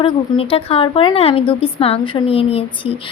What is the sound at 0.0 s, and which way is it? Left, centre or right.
A woman's voice, left.